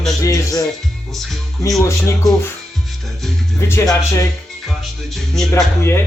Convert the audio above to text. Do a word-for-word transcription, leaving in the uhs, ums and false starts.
Nadzieję, że miłośników wycieraczek nie brakuje.